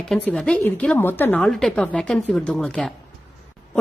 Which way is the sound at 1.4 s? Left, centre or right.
Centre.